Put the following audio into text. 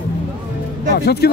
А, все-таки.